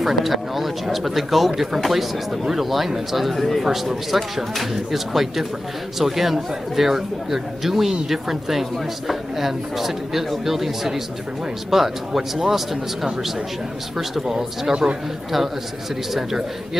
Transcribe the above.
Different technologies, but they go different places. The route alignments, other than the first little section, is quite different. So again, they're doing different things and building cities in different ways. But what's lost in this conversation is, first of all, Scarborough City Centre.